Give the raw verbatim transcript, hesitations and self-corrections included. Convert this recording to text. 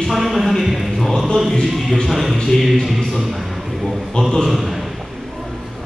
촬영을 하게 되면서 어떤 뮤직비디오 촬영이 제일 재밌었나요? 그리고 어떠셨나요?